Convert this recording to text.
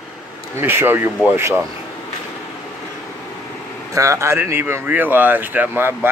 Let me show you boys something. I didn't even realize that my